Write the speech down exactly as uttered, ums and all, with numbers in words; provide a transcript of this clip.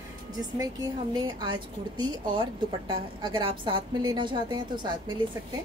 जिसमें कि हमने आज कुर्ती और दुपट्टा, अगर आप साथ में लेना चाहते हैं तो साथ में ले सकते हैं।